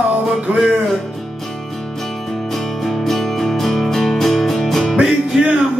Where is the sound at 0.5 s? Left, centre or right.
Right.